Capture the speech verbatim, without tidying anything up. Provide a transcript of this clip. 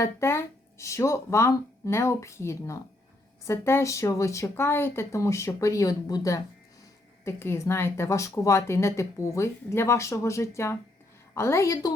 Те, що вам необхідно. Все те, що ви чекаєте, тому що період буде такий, знаєте, важкуватий, нетиповий для вашого життя. Але я думаю,